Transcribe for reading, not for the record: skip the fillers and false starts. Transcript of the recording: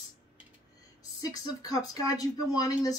Six of Cups. God, you've been wanting this.